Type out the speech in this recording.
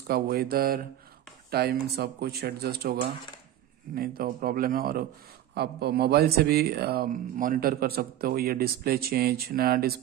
का weather, time सब कुछ एडजस्ट होगा, नहीं तो प्रॉब्लम है। और आप मोबाइल से भी मॉनिटर कर सकते हो ये डिस्प्ले चेंज, नया डिस्प्ले।